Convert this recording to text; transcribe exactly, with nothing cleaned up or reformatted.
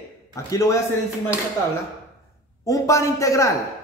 Aquí lo voy a hacer encima de esta tabla. Un pan integral.